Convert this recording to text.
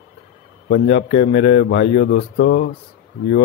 पंजाब के मेरे भाइयों, दोस्तों, व्यूअर्स।